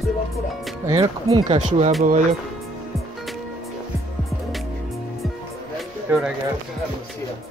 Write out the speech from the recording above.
Én a munkás ruhában vagyok. Jó reggelt!